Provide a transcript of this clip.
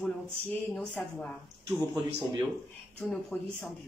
Volontiers nos savoirs. Tous vos produits sont bio? Tous nos produits sont bio.